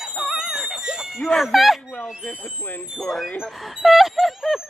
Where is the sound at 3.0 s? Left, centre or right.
Centre.